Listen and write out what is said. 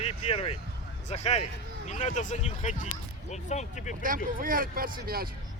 Первый. Захарик, не надо за ним ходить. Он сам к тебе придет. Артемко, виграть перший м'яч.